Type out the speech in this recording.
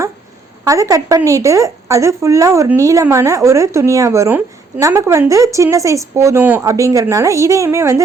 அதை கட் பண்ணிவிட்டு அது ஃபுல்லாக ஒரு நீளமான ஒரு துணியாக வரும். நமக்கு வந்து சின்ன சைஸ் போதும் அப்படிங்கிறதுனால இதையுமே வந்து